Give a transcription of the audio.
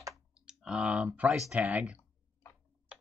Price tag.